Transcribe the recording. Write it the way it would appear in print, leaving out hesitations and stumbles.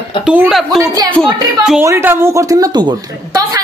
ତୁ ଚୋରିଟା ମୁଁ କରିଥିଲି ନା ତୁ କରିଥିଲୁ? ତୋ।